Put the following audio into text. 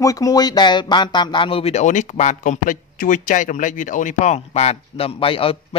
ក្មួយៗដែលបានតាមដានមើលវីដេអូនេះបាទកុំភ្លេចជួយចែករំលែកវីដេអូនេះផងបាទដើម្បីឲ្យ។